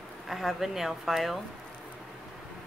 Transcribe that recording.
I have a nail file.